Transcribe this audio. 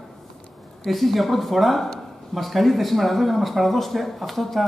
Εσείς για πρώτη φορά μας καλείτε σήμερα εδώ για να μας παραδώσετε αυτά τα